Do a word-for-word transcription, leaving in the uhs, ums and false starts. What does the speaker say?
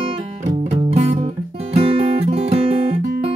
(no speech)